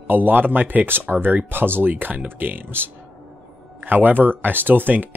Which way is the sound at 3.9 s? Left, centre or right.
Right.